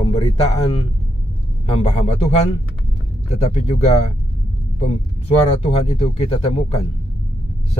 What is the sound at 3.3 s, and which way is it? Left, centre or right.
Speech, left.